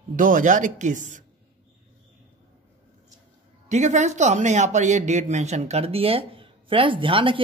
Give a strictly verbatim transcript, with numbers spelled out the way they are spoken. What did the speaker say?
दो हज़ार इक्कीस। ठीक है फ्रेंड्स, तो हमने यहाँ पर ये डेट मेंशन कर दी है। फ्रेंड्स ध्यान रखिए।